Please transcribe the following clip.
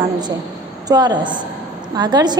છે ચોરસ. આગળ છે.